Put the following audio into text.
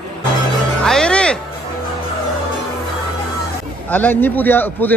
അയറി അല്ല, ഇനി പുതിയ.